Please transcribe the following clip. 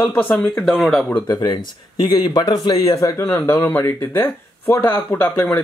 ಸ್ವಲ್ಪ ಸಮಯಕ್ಕೆ ಡೌನ್ಲೋಡ್ ಆಗ್ಬಿಡುತ್ತೆ ಫ್ರೆಂಡ್ಸ್. ಈಗ ಈ ಬಟರ್ಫ್ಲೈ ಎಫೆಕ್ಟ್ ನಾನು ಡೌನ್ಲೋಡ್ ಮಾಡಿ ಇಟ್ಟಿದ್ದೆ. ಫೋಟೋ ಹಾಕ್ಬಿಟ್ಟು ಅಪ್ಲೈ ಮಾಡಿದ.